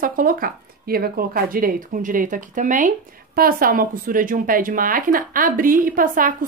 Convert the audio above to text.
Só colocar. E aí vai colocar direito com direito aqui também, passar uma costura de um pé de máquina, abrir e passar a